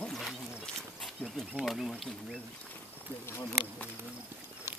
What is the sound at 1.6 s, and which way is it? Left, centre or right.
Speech, centre.